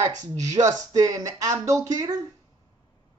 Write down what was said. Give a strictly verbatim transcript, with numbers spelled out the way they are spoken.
Justin Abdelkader.